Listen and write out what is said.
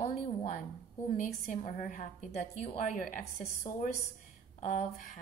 Only one who makes him or her happy, that you are your ex's source of